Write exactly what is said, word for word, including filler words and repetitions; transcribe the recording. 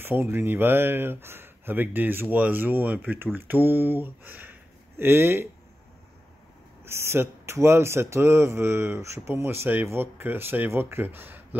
Fond de l'univers, avec des oiseaux un peu tout le tour. Et cette toile, cette œuvre, euh, je sais pas moi, ça évoque, ça évoque.